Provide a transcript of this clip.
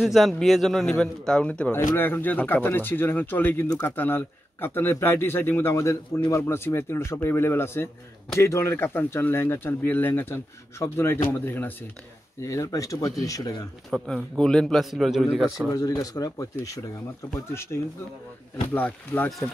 যদি চান বিয়ের জন্য নেবেন তাও নিতে পারবেন। এগুলো এখন যেহেতু কাতানের সিজন এখন চলে, কিন্তু কাতানের ভ্যারাইটিস আইটেম মধ্যে আমাদের পূর্ণিমা আলপনা সিমের তিনটা সব অ্যাভেলেবেল আছে। যেই ধরনের কাতান চান, লেহেঙ্গা চান, বিয়ের লেহেঙ্গা চান, সব ধরনের আইটেম আমাদের এখানে আছে। এটার প্রাইসটা 3500 টাকা। Golden plus silver জরি কাজ করা, সিলভার জরি কাজ করা 3500 টাকা, মাত্র 3500 টাকা। কিন্তু ব্ল্যাক ব্ল্যাক।